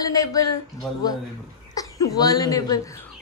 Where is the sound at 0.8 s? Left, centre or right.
Centre.